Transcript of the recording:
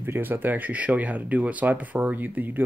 Videos out there actually show you how to do it. So I prefer that you go.